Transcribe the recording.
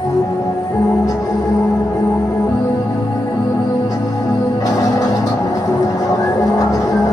(no speech)